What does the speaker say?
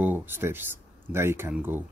Steps that you can go.